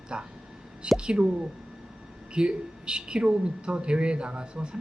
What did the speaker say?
10km 대회에 나가서.